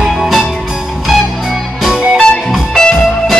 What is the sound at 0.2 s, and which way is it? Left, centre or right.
Music, centre.